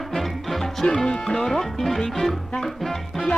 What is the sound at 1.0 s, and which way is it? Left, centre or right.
Speech, centre.